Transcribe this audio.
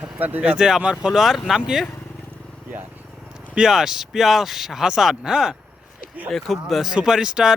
এই যে আমার ফলোয়ার, নাম কি? পিয়াস, পিয়াস হাসান। হ্যাঁ, এ খুব সুপারস্টার।